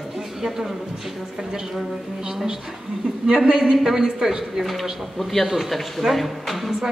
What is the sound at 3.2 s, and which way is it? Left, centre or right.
Speech, right.